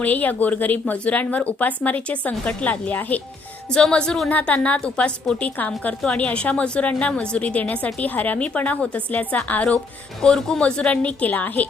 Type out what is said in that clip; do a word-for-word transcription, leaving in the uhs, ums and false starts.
या गोरगरीब मजुरांवर उपासमारीचे संकट लादले आहे. जो मजूर उन्हातान्हात उपासपोटी काम करतो आणि अशा मजुरांना मजुरी देण्यासाठी हरामीपणा होत असल्याचा आरोप कोरकू मजुरांनी केला आहे.